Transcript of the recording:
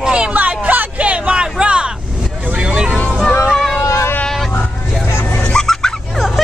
My cock, my rock. What do you want me to do?